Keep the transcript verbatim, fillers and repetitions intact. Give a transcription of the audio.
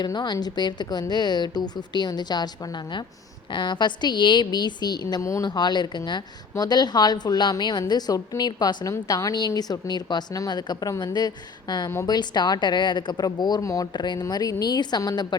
இருந்தோம். அஞ்சு பேர்த்துக்கு வந்து டூ ஃபிஃப்டி வந்து சார்ஜ் பண்ணாங்க. ஃபஸ்ட்டு ஏபிசி இந்த மூணு ஹால் இருக்குங்க. முதல் ஹால் ஃபுல்லாமே வந்து சொட்டு நீர் பாசனம், தானியங்கி சொட்டு நீர் பாசனம், அதுக்கப்புறம் வந்து மொபைல் ஸ்டார்டரு, அதுக்கப்புறம் போர் மோட்ரு, இந்த மாதிரி நீர் சம்மந்தப்பட்ட.